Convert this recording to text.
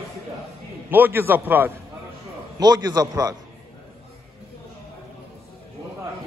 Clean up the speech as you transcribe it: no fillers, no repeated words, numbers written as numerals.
Ноги заправь. Ноги заправь.